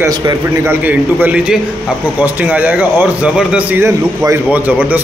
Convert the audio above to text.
Square feet निकाल के into कर लीजिए, आपको कॉस्टिंग आ जाएगा। और ज़बरदस्त चीज़ है, लुक वाइज बहुत ज़बरदस्त।